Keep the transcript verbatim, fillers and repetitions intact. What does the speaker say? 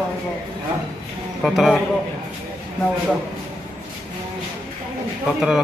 Totra. Totra.